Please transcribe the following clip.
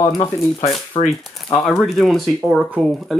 Nothing that you play at 3. I really do want to see Oracle, at